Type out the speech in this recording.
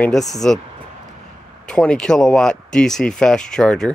This is a 20 kilowatt DC fast charger.